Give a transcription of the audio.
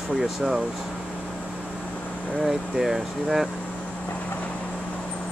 For yourselves. Right there, see that?